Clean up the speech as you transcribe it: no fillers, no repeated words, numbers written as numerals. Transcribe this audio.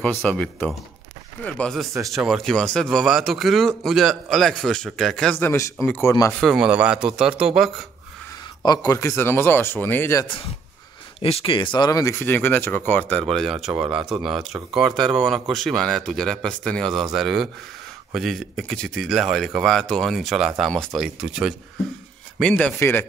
Hosszabbító. Körbe az összes csavar ki van szedve a váltó körül, ugye a legfelsőkkel kezdem, és amikor már fönn van a váltótartóbak, akkor kiszedem az alsó négyet, és kész. Arra mindig figyeljünk, hogy ne csak a karterba legyen a csavar, látod? Mert ha csak a karterba van, akkor simán el tudja repeszteni az az erő, hogy így egy kicsit így lehajlik a váltó, ha nincs alátámasztva itt, úgyhogy mindenféle.